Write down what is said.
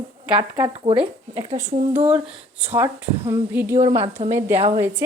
কাট কাট করে একটা সুন্দর শর্ট ভিডিওর মাধ্যমে দেওয়া হয়েছে।